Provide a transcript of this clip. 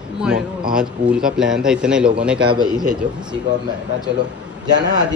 आज पूल का प्लान था, इतने लोगों ने कहा भाई ले जो किसी को, मैं कहा चलो जाना आज।